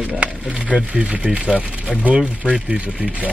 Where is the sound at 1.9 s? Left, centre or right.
Left.